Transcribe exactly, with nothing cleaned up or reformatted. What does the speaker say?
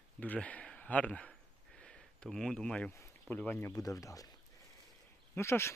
Дуже гарна. Тому, думаю, полювання буде вдалим. Ну що ж,